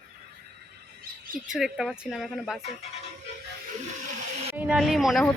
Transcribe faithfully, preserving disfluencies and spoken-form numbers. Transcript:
কিচ্ছু দেখতে পাচ্ছি না আমি এখনো বাসে। ফাইনালি মনে হচ্ছে।